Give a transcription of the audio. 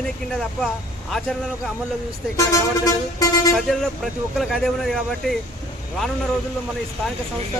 కింద తప్ప ఆచరణలో అమల్లో చూస్తే ఇక్కడ కనబడతలేదు. ప్రజల్లో ప్రతి ఒక్కరికి అదే ఉన్నది. కాబట్టి రానున్న రోజుల్లో మన ఈ స్థానిక సంస్థ.